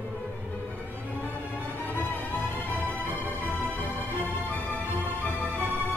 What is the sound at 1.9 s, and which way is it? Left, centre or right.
Music, left.